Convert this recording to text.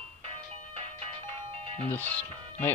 And this might